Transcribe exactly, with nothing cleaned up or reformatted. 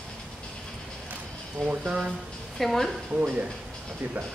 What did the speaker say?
One more time. Same one? Oh yeah, a bit back.